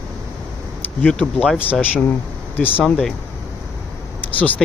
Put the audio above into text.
YouTube live session this Sunday. So stay